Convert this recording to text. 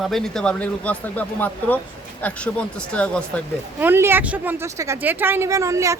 ভাবে নিতে পারবেন। এগুলো গজ থাকবে আপু মাত্র 150 টাকা গজ থাকবে। অনলি 150 টাকা, যেটাই নেবেন অনলি।